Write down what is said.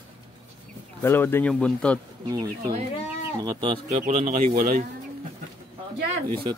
Dalawa din yung buntot. Oh, ito. Nakataas. Kaya pala nakahiwalay. Isa.